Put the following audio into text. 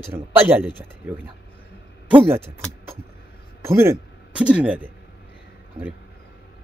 저런 거 빨리 알려줘야 돼. 이거 그냥 봄이 왔잖아. 봄. 봄에는 부지런해야 돼. 안 그래요?